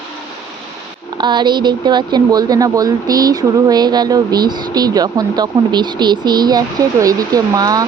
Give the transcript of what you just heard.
আর এই দেখতে পাচ্ছেন, বলতে না বলতেই শুরু হয়ে গেল বৃষ্টি, যখন তখন বৃষ্টি এসেই যাচ্ছে। তো এদিকে মা